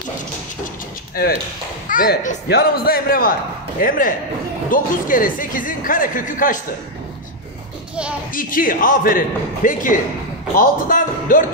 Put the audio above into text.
Evet. Ve yanımızda Emre var. Emre, 9 kere 8'in karekökü kaçtı? 2. 2. Aferin. Peki 6'dan 4